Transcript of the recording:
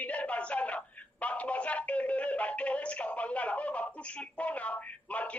Fidèle Bazana, bato baza ebele, ba Thérèse Kapangala oyo bakufi mpona makila.